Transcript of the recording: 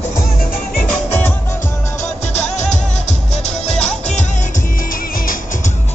خاندانی بندیاں دا لانا وجدا، جتھے توں ویاہ کے آئے گی۔